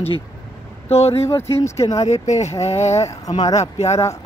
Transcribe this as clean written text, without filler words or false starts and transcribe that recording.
जी। तो river Thames किनारे पे है हमारा प्यारा।